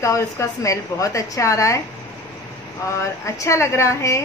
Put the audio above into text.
और इसका स्मेल बहुत अच्छा आ रहा है और अच्छा लग रहा है।